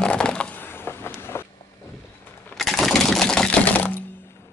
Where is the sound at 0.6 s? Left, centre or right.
Left.